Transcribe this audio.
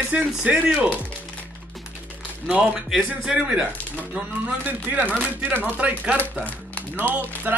¿Es en serio? No, es en serio, mira. No, no, no, no es mentira, no es mentira. No trae carta. No trae.